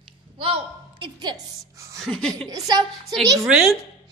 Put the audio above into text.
Well, it's this. So A grid?